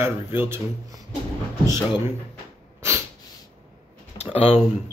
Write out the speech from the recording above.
Revealed to me, showed me.